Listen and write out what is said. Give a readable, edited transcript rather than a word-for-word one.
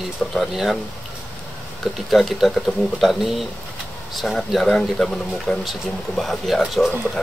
Pertanian, ketika kita ketemu petani, sangat jarang kita menemukan senyum kebahagiaan seorang petani.